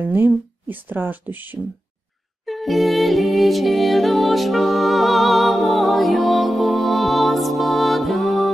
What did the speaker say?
Больным и страждущим. Величи душа моя Господа.